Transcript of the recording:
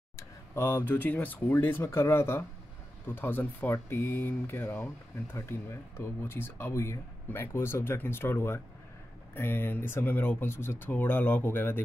जो चीज़ मैं school days में कर रहा था 2014 के अराउंड एंड 13 में, तो वो चीज़ अब हुई है। मैकओएस अब जाके इंस्टॉल हुआ है एंड इस समय मेरा ओपनसूसे थोड़ा लॉक हो गया है।